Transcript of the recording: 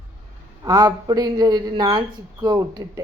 அப்படின்னு சொல்லிட்டு நான் சிக்குவை விட்டுட்டேன்.